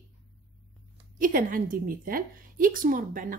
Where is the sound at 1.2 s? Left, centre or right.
Right.